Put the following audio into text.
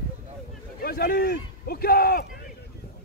Ouais, j'allume. Au cœur.